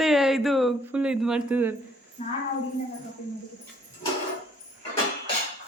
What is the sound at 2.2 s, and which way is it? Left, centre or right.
Speech, left.